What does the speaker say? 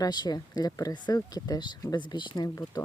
Краще для пересилки теж без бічних бутонів.